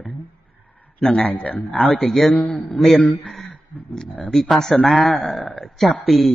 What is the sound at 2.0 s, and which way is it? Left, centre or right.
Speech, centre.